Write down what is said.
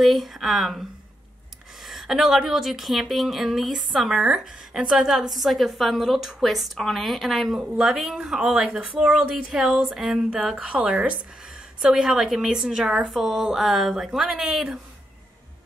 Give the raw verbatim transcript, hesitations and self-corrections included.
Um, I know a lot of people do camping in the summer, and so I thought this was like a fun little twist on it, and I'm loving all like the floral details and the colors. So we have like a mason jar full of like lemonade.